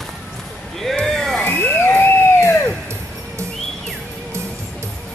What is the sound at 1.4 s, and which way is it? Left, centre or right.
Crowd, left.